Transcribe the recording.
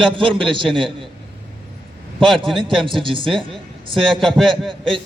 Platform bileşeni partinin temsilcisi, SYKP.